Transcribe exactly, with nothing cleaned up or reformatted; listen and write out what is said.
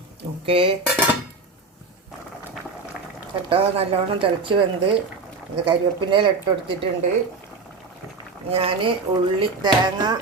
Okay കേട്ടോ, നല്ലോണം തിളച്ച് വെന്ത് ഇത് കരിവേപ്പിന്റെ ഇട്ട് കൊടുത്തിട്ടുണ്ട്. ഞാൻ ഉള്ളി, തേങ്ങ.